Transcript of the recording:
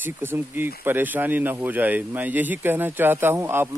किसी किस्म की परेशानी न हो जाए। मैं यही कहना चाहता हूँ आप।